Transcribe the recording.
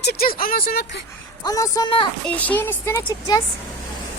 Çıkacağız. Ondan sonra şeyin üstüne çıkacağız.